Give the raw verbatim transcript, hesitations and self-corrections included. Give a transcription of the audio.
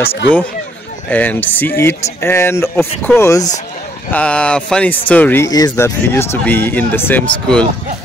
Just go and see it. And of course, uh, funny story is that we used to be in the same school.